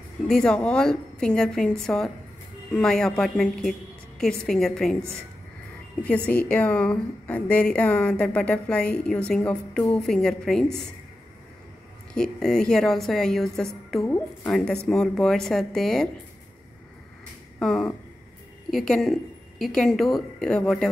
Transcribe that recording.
These are all fingerprints are my apartment kids fingerprints. If you see there, that butterfly using of two fingerprints. Here also I use the two, and the small birds are there. You can do whatever.